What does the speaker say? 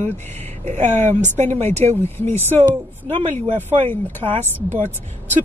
spending my day with me. So normally we're four in class, but two